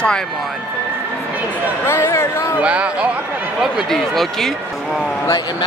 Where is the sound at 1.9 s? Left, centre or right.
Left.